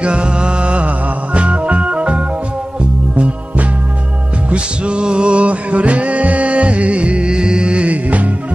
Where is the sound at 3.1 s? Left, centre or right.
Right.